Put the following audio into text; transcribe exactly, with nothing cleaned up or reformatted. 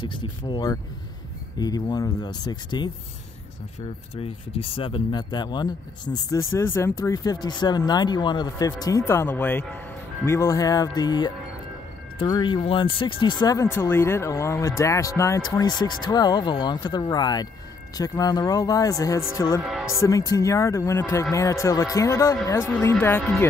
sixty-four, eighty-one of the sixteenth. So I'm sure three fifty-seven met that one. Since this is M three fifty-seven ninety-one of the fifteenth on the way, we will have the thirty-one sixty-seven to lead it, along with dash nine twenty-six twelve along for the ride. Check them out on the roll by as it heads to Symington Yard in Winnipeg, Manitoba, Canada, as we lean back and get